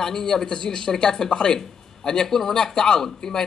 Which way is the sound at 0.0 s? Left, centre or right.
Centre.